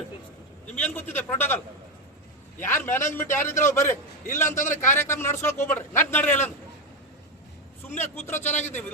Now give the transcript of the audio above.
ನಿಮ್ಗೇನ್ ಗೊತ್ತಿದೆ ಪ್ರೋಟೋಕಾಲ್? ಯಾರು ಮ್ಯಾನೇಜ್ಮೆಂಟ್ ಯಾರಿದ್ರೆ ಅವ್ರು ಬರ್ರಿ, ಇಲ್ಲ ಅಂತಂದ್ರೆ ಕಾರ್ಯಕ್ರಮ ನಡ್ಸ್ಕೊಳಕ್ ಹೋಗ್ಬೇಡ್ರಿ. ನಡ್ರಿ. ಇಲ್ಲ ಸುಮ್ಮನೆ ಕೂತ್ರ ಚೆನ್ನಾಗಿದೆ.